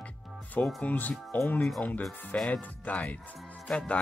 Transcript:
Focus only on the fad diet. Fad